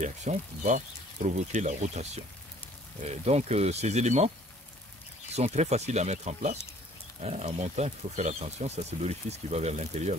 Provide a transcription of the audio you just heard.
Réaction va provoquer la rotation. Donc ces éléments sont très faciles à mettre en place. Hein, en montant, il faut faire attention, ça c'est l'orifice qui va vers l'intérieur.